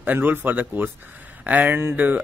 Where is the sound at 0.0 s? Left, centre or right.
Right.